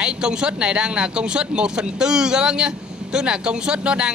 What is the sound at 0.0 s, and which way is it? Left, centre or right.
Speech, centre.